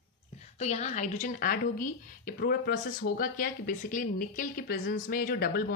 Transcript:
तो यहाँ hydrogen add होगी। ये पूरा प्रोसेस होगा क्या कि बेसिकली निकल की प्रेजेंस में जो डबल